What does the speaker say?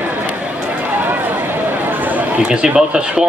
You can see both the score.